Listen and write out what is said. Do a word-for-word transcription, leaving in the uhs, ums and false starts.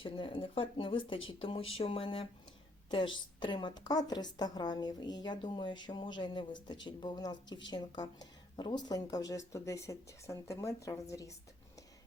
Не, не, хват, не вистачить, тому що в мене теж три мотка триста грамів, і я думаю, що може і не вистачить, бо в нас дівчинка росленька, вже сто десять сантиметрів зріст.